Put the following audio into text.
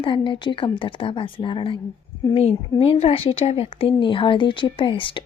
धान्याची कमतरता भासणार नाही. मीन राशीच्या व्यक्तींनी हळदीची पेस्ट.